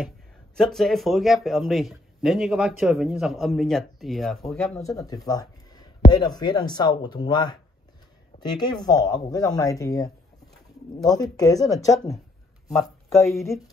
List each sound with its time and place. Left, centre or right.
0.6 s speech: centre
4.8 s speech: centre
13.2 s speech: centre